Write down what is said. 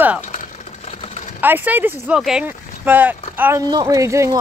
Well, I say this is vlogging, but I'm not really doing what